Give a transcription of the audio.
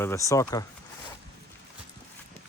Висока.